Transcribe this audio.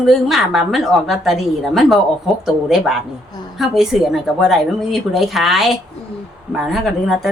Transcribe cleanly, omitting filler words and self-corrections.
ดึงมาบาดมันออกลอตเตอรี่แล้วมันบ่ออกหกตัวได้บาดนี้ ค่ะ เฮาไปซื้ออันนั้นก็บ่ได้มันไม่มีผู้ใดขาย อืม บาดเฮาก็ดึงลอตเตอ